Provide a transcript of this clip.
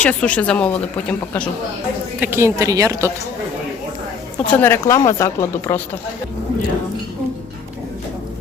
Ще суші замовили, потім покажу. Такий інтер'єр тут. Ну, це не реклама закладу просто.